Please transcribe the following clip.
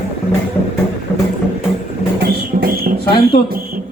Sayantan.